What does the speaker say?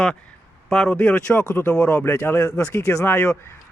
Пару дирочок тут роблять, але, наскільки знаю,